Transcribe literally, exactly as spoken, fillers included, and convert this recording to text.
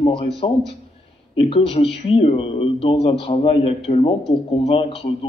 Récente et que je suis euh, dans un travail actuellement pour convaincre.